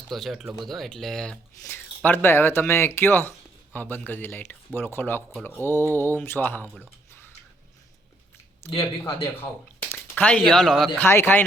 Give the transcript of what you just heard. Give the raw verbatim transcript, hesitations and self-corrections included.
તો છે એટલો બધો. એટલે પાર્થભાઈ, હવે તમે કયો. હા, બંધ કરી દી લાઈટ. બોલો, ખોલો, આખું ખોલો. ઓમ સ્વાહા બોલો. દે ભીખા દે, ખાઓ. ખાઈ લ્યો, હાલો હવે ખાઈ ખાઈને.